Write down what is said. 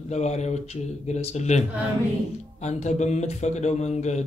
ለባሪያዎች ግለጽልን። አንተ በምትፈቅደው መንገድ።